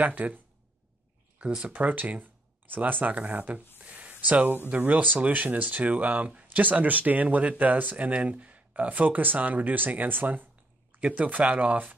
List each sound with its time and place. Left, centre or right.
0.0 s speech: right
1.4 s speech: right
1.7 s speech: right
3.7 s a sound: right
4.6 s speech: right